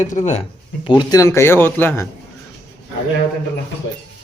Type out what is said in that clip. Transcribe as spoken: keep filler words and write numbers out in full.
ಐತ್ರಿ. ಪೂರ್ತಿ ನನ್ನ ಕೈಯಾಗ ಹೋತ್ಲ. ಅದೇ ಹೇಳ್ತೇನ್ರಲ್ಲ.